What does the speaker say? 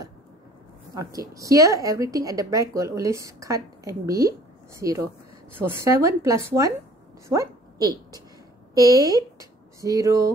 Okay, here everything at the back will always cut and be 0. So 7 plus 1 is what? 8. 8, 0,